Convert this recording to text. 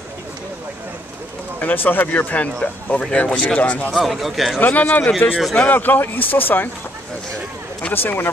And I still have your pen over here when you're done. Oh, okay. No, go ahead. You can still sign. Okay. I'm just saying whenever.